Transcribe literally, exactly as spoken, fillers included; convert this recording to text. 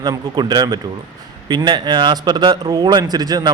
നമുക്ക് കൊണ്ടുവരാൻ പറ്റുള്ളൂ. പിന്നെ as per the rule അനുസരിച്ച്.